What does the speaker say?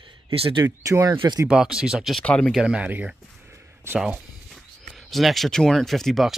He said, dude, 250 bucks. He's like, just cut him and get him out of here. So it was an extra 250 bucks.